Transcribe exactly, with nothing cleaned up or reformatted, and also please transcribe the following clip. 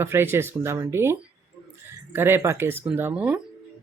Fry చేసుకుందామండి. కరివేపాకు వేసుకుందాము.